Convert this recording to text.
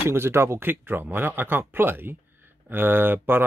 As a double kick drum. I can't play, but